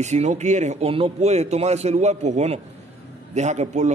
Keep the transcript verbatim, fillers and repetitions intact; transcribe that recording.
Y si no quieres o no puedes tomar ese lugar, pues bueno, deja que el pueblo